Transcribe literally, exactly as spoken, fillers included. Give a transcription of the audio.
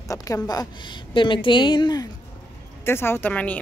طب كام بقى؟ بميتين تسعة وتمانين.